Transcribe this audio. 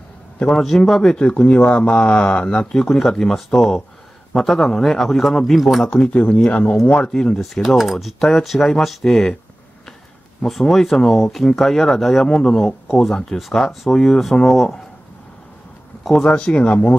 で、このジンバブエという国は、まあ、なんという国かと言いますと、まあ、ただのね、アフリカの貧乏な国というふうに思われているんですけど、実態は違いまして、もうすごいその金塊やらダイヤモンドの鉱山というんですか、そういうその鉱山資源がもの